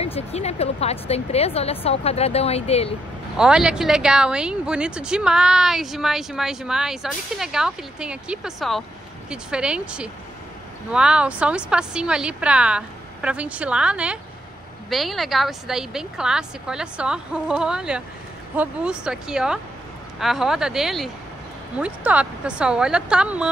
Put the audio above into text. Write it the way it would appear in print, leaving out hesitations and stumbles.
Aqui, né, pelo pátio da empresa, olha só o quadradão aí dele. Olha que legal, hein? Bonito demais, demais, demais, demais. Olha que legal que ele tem aqui, pessoal. Que diferente. Uau, só um espacinho ali pra ventilar, né? Bem legal esse daí, bem clássico, olha só. Olha, robusto aqui, ó. A roda dele, muito top, pessoal. Olha o tamanho.